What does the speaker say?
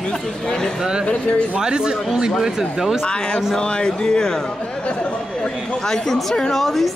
Why does it only do it to those two? I have no idea. I can turn all these.